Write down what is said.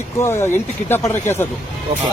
8 kidnap ಮಾಡಿರೋ case ಅದು.